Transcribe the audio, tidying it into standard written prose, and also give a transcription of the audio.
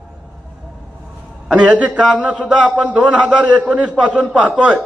आणि याची कारण सुद्धा आपण 2019 पासून पाहतोय.